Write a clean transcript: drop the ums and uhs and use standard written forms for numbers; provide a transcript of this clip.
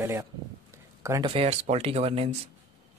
पहले आप। Current affairs, polity, governance.